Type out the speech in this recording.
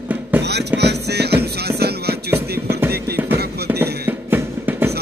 March past से अनुशासन व चुस्ती फुर्ती की फर्क होती है।